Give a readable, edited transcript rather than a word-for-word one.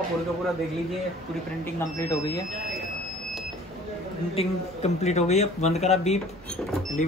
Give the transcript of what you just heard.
पूरा का पूरा देख लीजिए, पूरी प्रिंटिंग कंप्लीट हो गई है, प्रिंटिंग कंप्लीट हो गई है। बंद करा बीप।